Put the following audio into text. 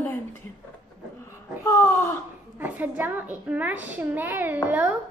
Lenti. Oh. Assaggiamo i marshmallow.